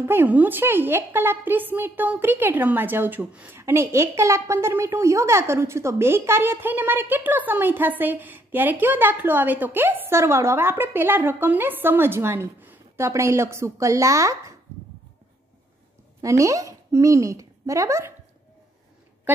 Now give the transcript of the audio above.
ભાઈ, હું છે 1 કલાક 30 મિનિટ તો હું ક્રિકેટ રમવા જાઉં છું અને 1 કલાક 15 મિનિટ હું યોગા કરું છું, તો બે કાર્ય થઈને મારે કેટલો સમય થશે? ત્યારે કયો દાખલો આવે? તો કે સરવાળો. હવે આપણે પહેલાં રકમને સમજવાની. તો આપણે અહીં લખશું કલાક અને મિનિટ, બરાબર?